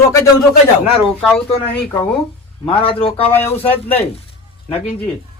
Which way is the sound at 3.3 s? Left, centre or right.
Centre.